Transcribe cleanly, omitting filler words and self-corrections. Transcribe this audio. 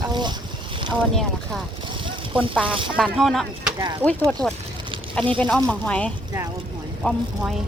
เอาเนี่ยแหละค่ะ คนปลาบ้านเฮาเนาะ จ้า อุ้ยโทษโทษอันนี้เป็นอ้อมหมอหอย จ้าอมหอย อ้อมหอย